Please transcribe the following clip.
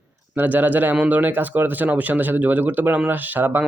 আপনারা যারা যারা এমন ধরনের কাজ করাতে চান, অবশ্যই আমাদের সাথে যোগাযোগ করতে পারেন। আমরা সারা বাংলা।